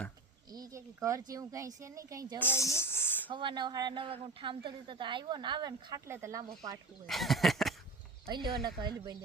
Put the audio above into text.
ઈ કે ઘર જેવું કઈ છે નહીં, કઈ જવાય નહીં. 9:15 9:30 વાગે હું ઠામ થતી તો આવ્યો ને આવે ને ખાટલે તો લાંબો પાઠ હોય, હલ્યો ન હલ બલ્યો.